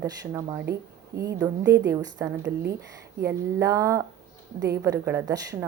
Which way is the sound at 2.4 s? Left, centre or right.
Right.